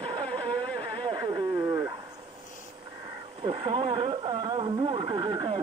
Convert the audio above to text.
Сама разборка какая.